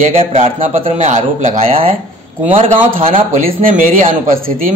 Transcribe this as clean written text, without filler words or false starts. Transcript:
दिए गए प्रार्थना पत्र में आरोप लगाया है, कुंवरगांव थाना पुलिस ने मेरी अनुपस्थिति